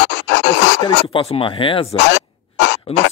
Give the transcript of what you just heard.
Vocês querem que eu faça uma reza? Eu não